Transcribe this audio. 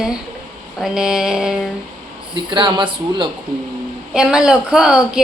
અને દીકરા, આમાં શું લખું? એમાં લખો કે.